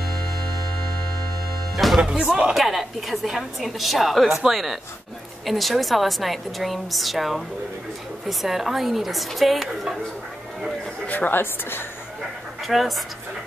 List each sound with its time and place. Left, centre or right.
2.0 s speech: centre
2.5 s a woman's voice: centre
11.1 s speech: left
12.6 s a woman's voice: centre